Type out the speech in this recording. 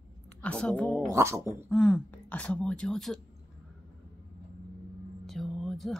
遊ぼう。うん、遊ぼう、上手。上手。